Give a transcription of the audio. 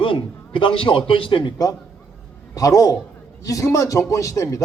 그 당시가 어떤 시대입니까? 바로 이승만 정권 시대입니다.